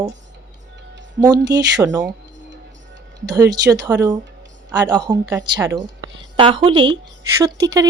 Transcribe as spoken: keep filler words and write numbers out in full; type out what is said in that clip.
মন দিয়ে শোনো, ধৈর্য ধরো আর অহংকার ছাড়ো, তাহলেই সত্যিকারের।